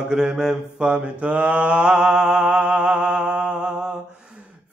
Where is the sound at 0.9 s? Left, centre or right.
Right.